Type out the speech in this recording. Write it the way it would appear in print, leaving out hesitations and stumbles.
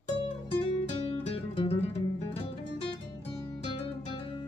(no speech)